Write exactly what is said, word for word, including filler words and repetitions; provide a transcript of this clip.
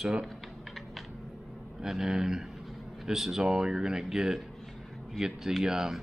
Up, and then this is all you're gonna get. You get the um,